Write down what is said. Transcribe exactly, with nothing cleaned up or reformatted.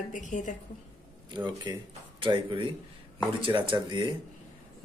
খেয়ে দেখো। ওকে, ট্রাই করি মরিচের আচার দিয়ে।